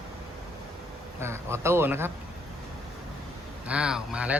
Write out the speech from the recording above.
Auto นะครับ อ้าว มาแล้ว